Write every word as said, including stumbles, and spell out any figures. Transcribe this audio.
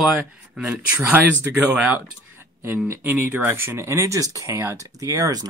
And then it tries to go out in any direction, and it just can't. The air is